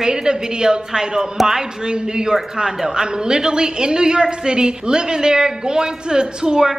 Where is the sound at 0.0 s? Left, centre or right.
Centre.